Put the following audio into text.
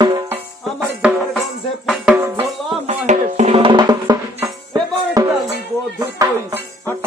আমার ধূপের গন্ধে পুজো ভোলা মহেশ্বর। এবার চালিব ধূপই।